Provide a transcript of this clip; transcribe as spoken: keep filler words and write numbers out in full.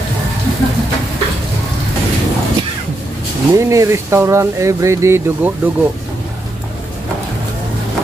Mini restaurant everyday dugo-dugo.